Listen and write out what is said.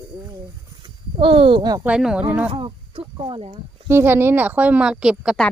เออ ออกหลายหน่อแท้เนาะ ออกทุกกอแล้ว นี่แถวนี้แหละค่อยมาเก็บกระตัน